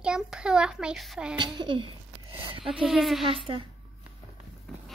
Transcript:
Don't pull off my fur. Okay, here's the pasta.